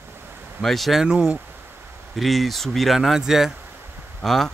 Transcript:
Maesha yanu risubiranadze, ha?